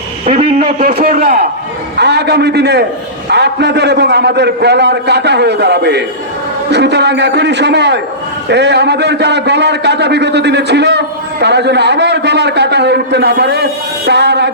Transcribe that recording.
বিভিন্ন দোসররা আগামী দিনে আপনাদের এবং আমাদের গলার কাঁটা হয়ে দাঁড়াবে। সুতরাং এখনই সময়, এই আমাদের যারা গলার কাঁটা বিগত দিনে ছিল তারা যেন আবার গলার কাঁটা হয়ে উঠতে না পারে, তার।